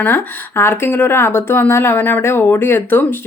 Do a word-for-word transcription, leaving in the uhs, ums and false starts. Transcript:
ആർക്കെങ്കിലും ഒരു ആപത്ത് വന്നാൽ അവൻ അവിടെ ഓടിയെത്തും.